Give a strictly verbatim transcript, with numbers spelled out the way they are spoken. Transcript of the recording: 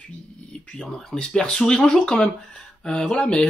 Puis, et puis on, on espère sourire un jour quand même. Euh, voilà, mais.